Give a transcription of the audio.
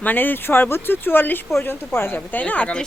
মানে সর্বোচ্চ 44 পর্যন্ত পরা যাবে, তাই না? 38।